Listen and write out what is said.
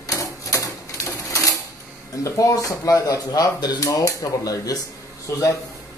In the power supply that you have, there is no cover like this, so that